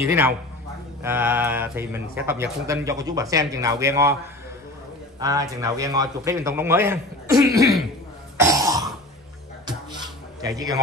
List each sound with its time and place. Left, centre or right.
1.0 s speech: centre
5.2 s speech: centre
8.4 s cough: centre
10.4 s speech: centre